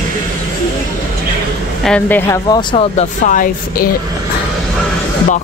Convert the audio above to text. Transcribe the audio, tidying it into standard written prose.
And they have also the 5 in box.